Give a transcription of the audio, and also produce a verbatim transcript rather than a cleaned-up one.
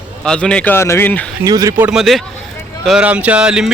अजून एका नवीन न्यूज रिपोर्टमध्ये. तर आमच्या लिंबी.